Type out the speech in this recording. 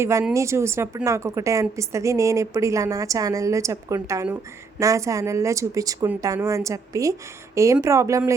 ఇవన్నీ చూసినప్పుడు నాకు ఒకటే అనిపిస్తుంది, నేను ఎప్పుడు ఇలా నా ఛానల్లో చెప్పుకుంటాను, నా ఛానల్లో చూపించుకుంటాను అని చెప్పి. ఏం ప్రాబ్లం.